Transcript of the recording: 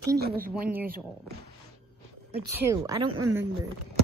Think he was 1 year old. Or 2, I don't remember.